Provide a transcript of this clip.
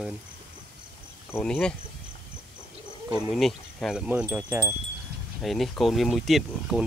កូននេះណាកូនមួយនេះ50,000ចរចាហើយនេះកូនវាមួយទៀតកូន។